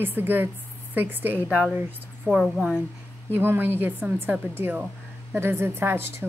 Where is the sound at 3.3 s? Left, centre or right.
Right.